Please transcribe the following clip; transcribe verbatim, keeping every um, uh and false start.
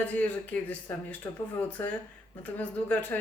Nadzieję, że kiedyś tam jeszcze powrócę. Natomiast druga część.